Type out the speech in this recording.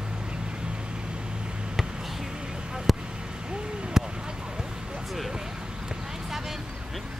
9-7.